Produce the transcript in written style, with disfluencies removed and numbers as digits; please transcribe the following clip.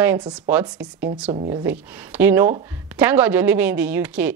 Into sports, it's into music. You know, thank God you're living in the UK.